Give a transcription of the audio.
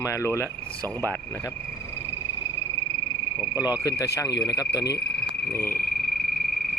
มาโลละ2 บาทนะครับ ผมก็รอขึ้นตาชั่งอยู่นะครับตอนนี้นี่